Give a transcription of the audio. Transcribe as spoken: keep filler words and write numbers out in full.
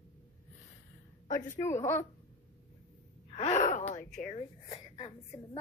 I just knew it, huh? Ah, Jerry. I'm